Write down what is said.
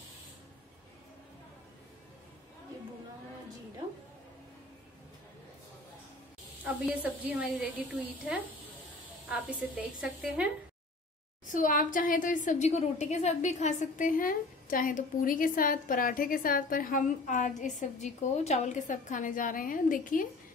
ये भुना हुआ जीरा। अब ये सब्जी हमारी ready to eat है, आप इसे देख सकते हैं। आप चाहें तो इस सब्जी को रोटी के साथ भी खा सकते हैं, चाहे तो पूरी के साथ, पराठे के साथ, पर हम आज इस सब्जी को चावल के साथ खाने जा रहे हैं। देखिए।